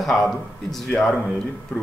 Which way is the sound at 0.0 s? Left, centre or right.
Centre.